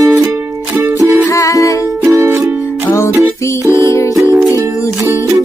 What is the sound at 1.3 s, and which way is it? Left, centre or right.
Music, left.